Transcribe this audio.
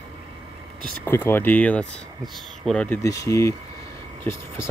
Just a quick idea, that's what I did this year, just for